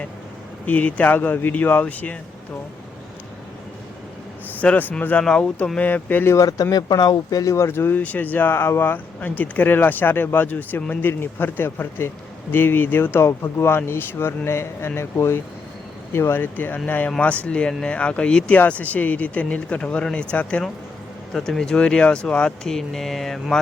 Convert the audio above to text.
એ રીતે આગળ વિડીયો આવશે. તો સરસ મજાનો આવું તો મેં પહેલી વાર, તમે પણ આવું પહેલી વાર જોયું છે, જ્યાં આવા અંકિત કરેલા ચારે બાજુ છે મંદિરની ફરતે ફરતે દેવી દેવતાઓ, ભગવાન ઈશ્વરને અને કોઈ એવા રીતે. અને અહીંયા માછલી અને આ કઈ ઇતિહાસ છે એ રીતે નીલકંઠ વર્ણી સાથેનો. તો તમે જોઈ રહ્યા છો હાથી ને.